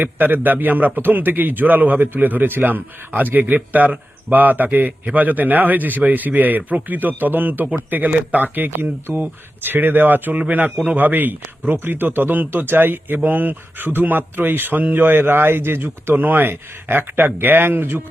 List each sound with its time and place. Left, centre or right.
0.0 s a man's voice: right